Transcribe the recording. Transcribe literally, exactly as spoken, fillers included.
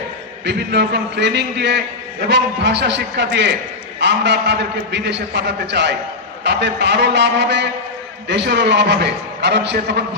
বিভিন্ন রকম ট্রেনিং দিয়ে এবং ভাষা শিক্ষা দিয়ে আমরা তাদেরকে বিদেশে পাঠাতে চাই। তাতে তারও লাভ হবে, দেশেরও লাভ হবে, কারণ সে তখন।